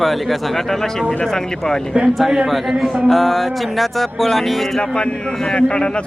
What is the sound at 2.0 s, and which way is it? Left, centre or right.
Speech, right.